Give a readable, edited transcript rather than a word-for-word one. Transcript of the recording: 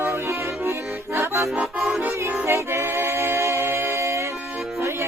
Горілки, запас поповнюється йде.